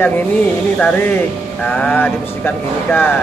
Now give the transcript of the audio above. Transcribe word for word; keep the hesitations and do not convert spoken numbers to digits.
Yang ini, ini tarik. Nah, dibersihkan gini kan.